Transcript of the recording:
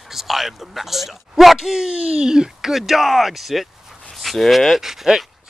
Because I am the master. Rocky! Good dog! Sit. Sit. Hey.